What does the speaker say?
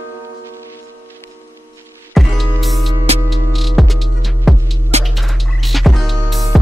(no speech)